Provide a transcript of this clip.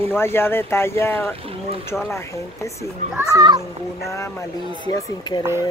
Uno allá detalla mucho a la gente sin ninguna malicia, sin querer.